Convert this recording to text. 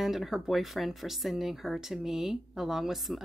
And her boyfriend for sending her to me, along with some